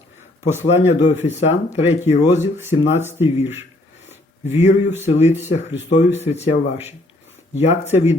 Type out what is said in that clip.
Послання до Ефесян, 3 розділ, 17 вірш. Вірою вселитися Христові в серця ваші. Як це